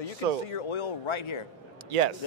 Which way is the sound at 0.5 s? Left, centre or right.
Left.